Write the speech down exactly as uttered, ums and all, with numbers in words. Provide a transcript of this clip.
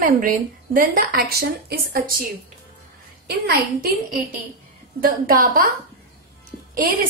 Membrane, then the action is achieved. In nineteen eighty, the GABA A.